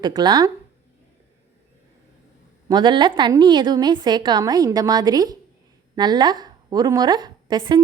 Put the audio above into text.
விட்டுக்கலாம். முதல்ல தண்ணி எதுவுமே சேர்க்காம இந்த மாதிரி நல்லா ஒரு முறை பிசைஞ்சு.